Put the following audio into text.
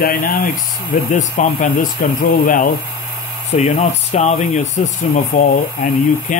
Dynamics with this pump and this control valve, so you're not starving your system of oil, and you can.